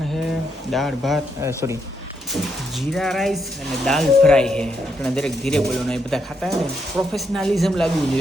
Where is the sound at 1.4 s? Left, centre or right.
Centre.